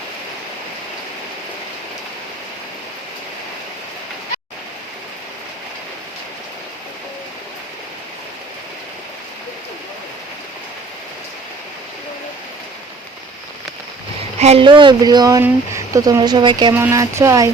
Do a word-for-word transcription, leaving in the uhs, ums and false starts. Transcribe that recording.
Hello everyone, তো তোমরা সবাই কেমন আছো? আই.